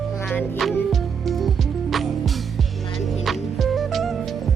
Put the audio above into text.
ลานหิน ลานหิน